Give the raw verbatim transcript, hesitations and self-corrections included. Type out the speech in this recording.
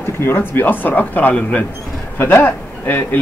Neuritis بيأثر أكتر على ال red، فده آه،.